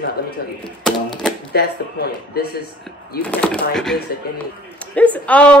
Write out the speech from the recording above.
Let me tell you. That's the point. This is, you can find this at any. This, oh.